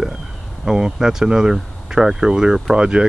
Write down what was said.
Oh, that's another tractor over there, a project.